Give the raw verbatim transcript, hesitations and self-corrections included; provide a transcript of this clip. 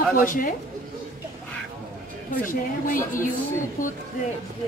Poché? Poché, when you put the, the